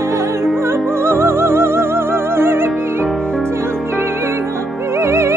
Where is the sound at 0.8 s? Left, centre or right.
Right.